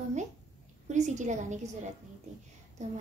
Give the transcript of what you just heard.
हमें पूरी सीटी लगाने की ज़रूरत नहीं थी। तो।